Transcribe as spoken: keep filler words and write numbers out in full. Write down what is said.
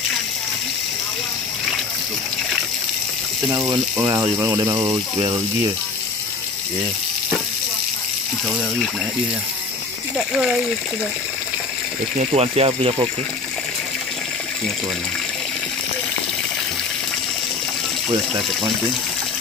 So them I own, own, you know, them I well gear. Yeah. It's how I use my idea. That's what I use today. If you want to have your pocket, you want now. We start the one thing.